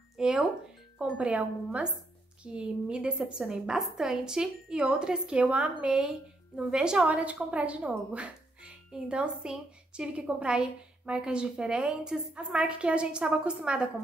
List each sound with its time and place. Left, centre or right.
0.2 s music: centre
1.1 s a woman's voice: right
7.1 s speech: right